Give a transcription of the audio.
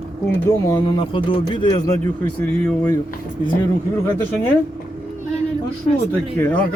Кум вдома, воно на ходу обідає з Надюхою Сергійовою і з Вірухою. Віруха, ти що, ні? А що таке? А,